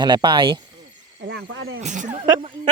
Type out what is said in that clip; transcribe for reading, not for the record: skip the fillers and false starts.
ຫັ້ນແຫຼະໄປ. ไอ้หลังไปเอาแดง มาอื้อมาอี